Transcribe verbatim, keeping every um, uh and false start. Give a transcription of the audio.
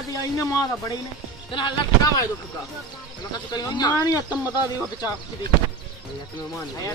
दिया इने मारा बड़े ने। तेरा लग काम आए दो फुका। मैं कछु कहीं नहीं। मानी तुम बता दियो बेचारा से देखो। अरे मान।